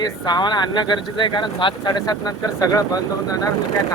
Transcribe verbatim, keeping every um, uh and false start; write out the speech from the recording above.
सामान आणणं गरजेचं आहे, कारण सात साडेसात नंतर सगळं बंद होऊन जाणार. मग काय.